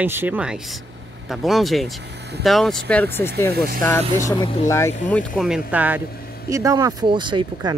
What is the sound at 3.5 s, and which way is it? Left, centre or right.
Speech, right.